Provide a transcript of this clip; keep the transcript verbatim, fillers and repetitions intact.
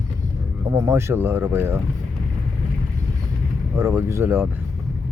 Evet. Ama maşallah araba ya. Araba güzel abi.